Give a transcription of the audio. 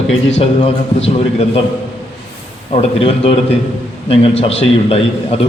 KG സേതുമാധവനെ കുറിച്ചുള്ള ഒരു ഗ്രന്ഥം അവിടെ തിരുവനന്തപുരത്ത് ഞങ്ങൾ ചർച്ച ചെയ്യുകയുണ്ടായി. അത്.